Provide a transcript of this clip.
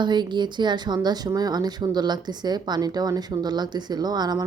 হয়ে গিয়েছে আর সন্ধ্যার সময় অনেক সুন্দর লাগতেছে, পানিটাও অনেক সুন্দর লাগতেছিল। আর আমার